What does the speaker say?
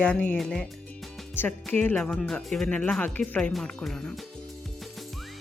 ಬಿರಿಯಾನಿ ಎಲೆ, ಚಕ್ಕೆ, ಲವಂಗ ಇವನ್ನೆಲ್ಲ ಹಾಕಿ ಫ್ರೈ ಮಾಡ್ಕೊಳ್ಳೋಣ.